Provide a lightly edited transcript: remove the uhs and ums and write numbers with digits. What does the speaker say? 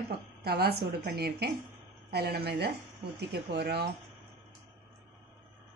தவா சூடு பண்ணியிருக்கேன். அதில் நம்ம இதை ஊற்றிக்க போகிறோம்.